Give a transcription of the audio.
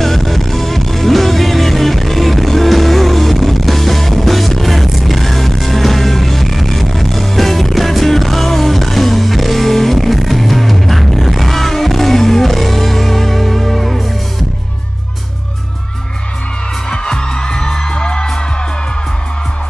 Looking in that baby blue, wishing that sky was shining, thinking that you're all I am. I can hardly.